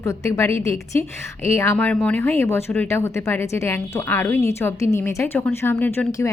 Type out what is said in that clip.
প্রত্যেকবারই দেখছি। এই আমার মনে হয় এবছরও এটা হতে পারে যে র্যাঙ্ক তো আরোই নিচে অবধি নেমে যায় যখন সামনের জন কেউ।